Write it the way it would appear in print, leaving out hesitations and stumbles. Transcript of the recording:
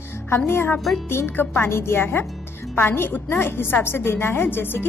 हमने यहाँ पर 3 कप पानी दिया है। पानी उतना हिसाब से देना है जैसे कि